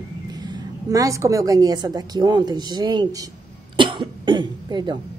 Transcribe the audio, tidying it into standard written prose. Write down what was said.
Mas como eu ganhei essa daqui ontem, gente, perdão.